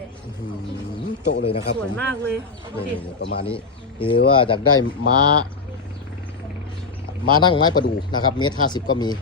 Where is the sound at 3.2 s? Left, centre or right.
Left.